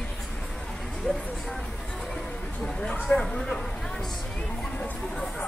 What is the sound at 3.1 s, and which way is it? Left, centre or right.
Speech, centre.